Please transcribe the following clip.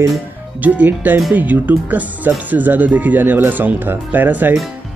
जो एक टाइम पे यूट्यूब का सबसे ज़्यादा देखे जाने वाला सॉन्ग था। पैरासाइट।